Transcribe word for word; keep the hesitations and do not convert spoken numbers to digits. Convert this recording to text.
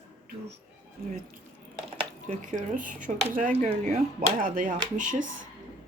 Dur. Evet. Döküyoruz. Çok güzel görünüyor. Bayağı da yapmışız.